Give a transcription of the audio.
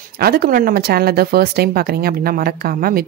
அதுக்கு முன்னாடி நம்ம சேனலை the first time பார்க்குறீங்க அப்படின்னா மறக்காமல்.